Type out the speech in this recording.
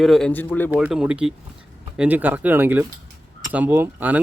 ഒരു എൻജിൻ പുള്ളി bolt മുടുക്കി engine കറക്കുകയാണെങ്കിലും സംഭവം.